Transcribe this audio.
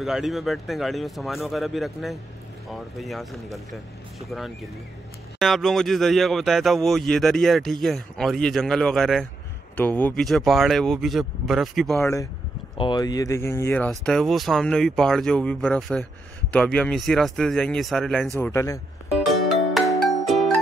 गाड़ी में बैठते हैं, गाड़ी में सामान वगैरह भी रखना है और फिर यहाँ से निकलते हैं शुक्रान के लिए। मैं आप लोगों को जिस दरिया को बताया था वो ये दरिया है, ठीक है, और ये जंगल वगैरह है। तो वो पीछे पहाड़ है, वो पीछे बर्फ़ की पहाड़ है, और ये देखें ये रास्ता है, वो सामने भी पहाड़ जो वो भी बर्फ़ है। तो अभी हम इसी रास्ते से जाएंगे, सारे लाइन से होटल हैं।